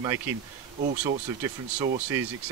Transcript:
Making all sorts of different sauces, etc.